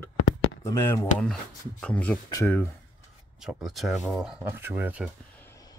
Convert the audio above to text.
The main one comes up to top of the turbo actuator.